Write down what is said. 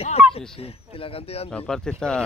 Sí, sí. Te la canté antes. Aparte está.